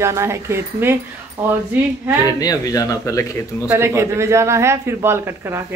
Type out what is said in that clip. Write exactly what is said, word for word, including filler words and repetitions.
जाना है खेत में। और जी है नहीं अभी जाना, पहले खेत में, पहले खेत में जाना है, फिर बाल कट करा के।